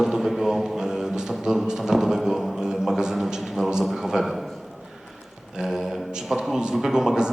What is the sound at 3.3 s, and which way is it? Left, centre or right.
A man's voice, centre.